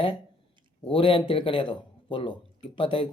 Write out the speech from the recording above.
ಊರೇ ಅಂತ ತಿಳ್ಕೊಳ್ಳಿ, ಅದು ಫುಲ್ಲು 25.